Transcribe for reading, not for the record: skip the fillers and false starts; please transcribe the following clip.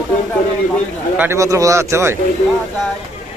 কাটিপত্র বোঝা যাচ্ছে ভাই।